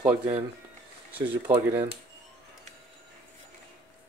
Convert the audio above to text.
Plugged in. As soon as you plug it in.